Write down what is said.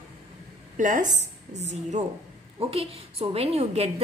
plus 0. Okay, so when you get